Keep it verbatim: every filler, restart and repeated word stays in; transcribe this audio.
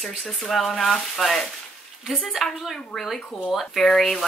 Research this well enough, but this is actually really cool. Very